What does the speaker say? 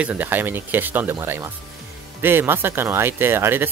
イズンで早めに消し飛んでもらいます。で、まさかの相手、あれで